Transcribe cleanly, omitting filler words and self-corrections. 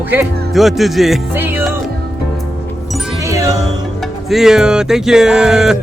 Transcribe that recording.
Okay. Dua tuji. See you. See you. See you. Thank you.